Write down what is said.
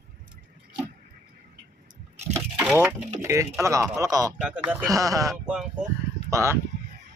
Okay. Halaka, halaka. Kakagatin ko ng kuwang ko. Pa.